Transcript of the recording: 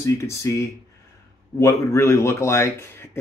So you could see what it would really look like.